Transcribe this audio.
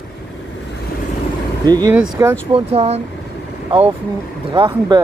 Wir gehen jetzt ganz spontan auf den Drachenberg.